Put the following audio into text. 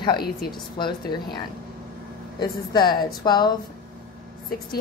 How easy it just flows through your hand. This is the 1260